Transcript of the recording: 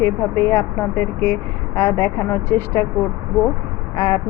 সেভাবেই আপনাদেরকে দেখানোর চেষ্টা করব। আর।